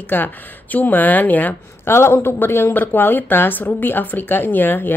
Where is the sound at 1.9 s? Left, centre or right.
Left.